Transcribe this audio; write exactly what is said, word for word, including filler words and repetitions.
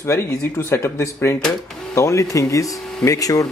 It's very easy to set up this printer. The only thing is, make sure